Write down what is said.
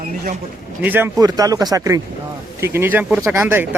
निजामपूर. निजामपूर, तालुका साक्री. ठीक आहे, निजामपूरचा कांदा आहे.